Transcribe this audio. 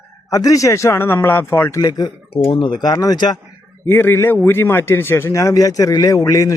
അതിനുശേഷമാണ് നമ്മൾ ആ ഫോൾട്ടിലേക്ക് പോകുന്നത്. കാരണം എന്ന് വെച്ചാൽ ഈ റിലേ ഊരി മാറ്റിയതിന് ശേഷം ഞാൻ വിചാരിച്ച റിലേ ഉള്ളിൽ നിന്ന്.